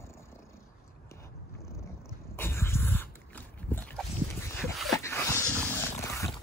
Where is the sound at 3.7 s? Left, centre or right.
Centre.